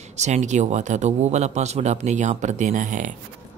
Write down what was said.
Send किया हुआ था, तो वो वाला पासवर्ड आपने यहाँ पर देना है।